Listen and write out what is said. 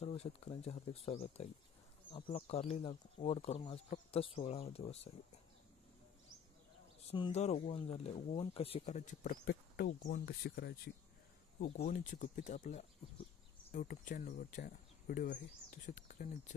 सर्व शेतकऱ्यांचे हार्दिक स्वागत आहे. आपला कारली लागवड करून आज फक्त 16वा दिवस आहे. सुंदर उगवण झाले. उगवण कशी करायची, परफेक्ट उगवण कशी करायची, उगवणीची गुपित आपल्या यूट्यूब चॅनलवरच्या व्हिडिओ आहे, तो शेतकऱ्यांनी.